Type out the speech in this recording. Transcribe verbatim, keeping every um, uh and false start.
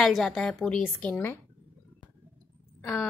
फैल जाता है पूरी स्किन में।